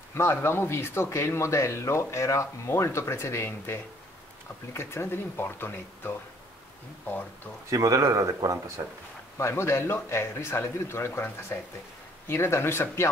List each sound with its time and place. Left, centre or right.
0.1 s speech: left
7.7 s speech: right
9.4 s speech: left